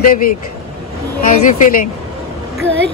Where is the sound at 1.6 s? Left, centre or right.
Left.